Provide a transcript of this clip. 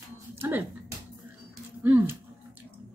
Ano?